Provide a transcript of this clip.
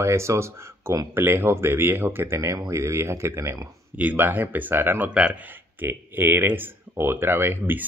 Esos complejos de viejos que tenemos y de viejas que tenemos. Y vas a empezar a notar que eres otra vez.